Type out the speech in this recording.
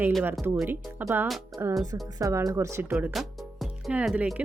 നെയ്യിൽ വറുത്ത് കോരി. അപ്പോൾ ആ സവാള കുറച്ചിട്ട് കൊടുക്കാം. ഞാനതിലേക്ക്